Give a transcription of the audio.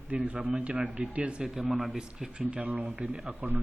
దీనికి సంబంధించిన డీటెయిల్స్ అయితే మన డిస్క్రిప్షన్ ఛానల్లో ఉంటుంది. అక్కడ నుండి.